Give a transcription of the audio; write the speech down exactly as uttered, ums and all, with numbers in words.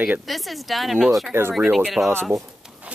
Make it This is done. I'm not sure how look as real as possible.